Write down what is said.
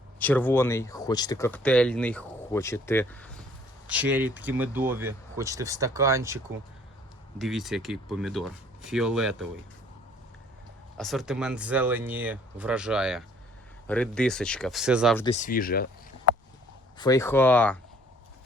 Червоний, хочете коктейльний, хочете чері такі медові, хочете в стаканчику. Дивіться, який помідор. Фіолетовий. Асортимент зелені вражає. Редисочка, все завжди свіже. Фейхоа.